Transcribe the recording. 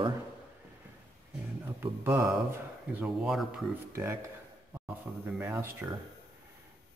And up above is a waterproof deck off of the master.